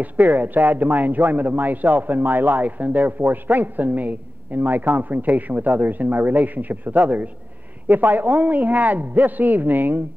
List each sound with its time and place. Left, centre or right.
0.0 s a man's voice: right